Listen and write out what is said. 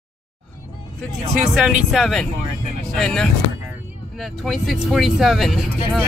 52.77 and 26.47.